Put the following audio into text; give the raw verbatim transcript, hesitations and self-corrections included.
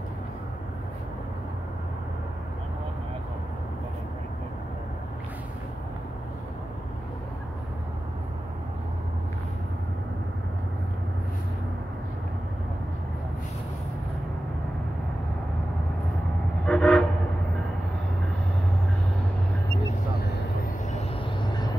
I'm laughing my ass off.